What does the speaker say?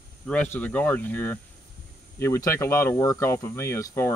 The rest of the garden here, it would take a lot of work off of me as far